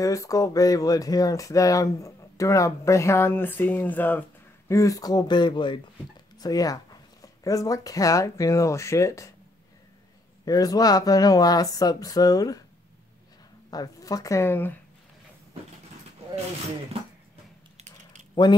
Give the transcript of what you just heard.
Newskool Beyblade here, and today I'm doing a behind the scenes of Newskool Beyblade. So yeah, here's my cat being a little shit. Here's what happened in the last episode. I fucking... Where is he? When